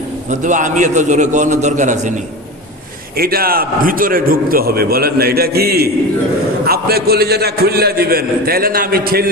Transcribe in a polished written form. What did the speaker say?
নতুবা আমি এত জোরে কোনো দরকার আছে নি? এটা ভিতরে ঢুকতে হবে। বলেন না, এটা কি? আপনি কলিজাটা খুললা দিবেন, তাইলে না আমি ঠেল।